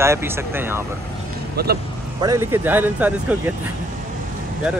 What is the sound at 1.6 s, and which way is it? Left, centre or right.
Speech, right.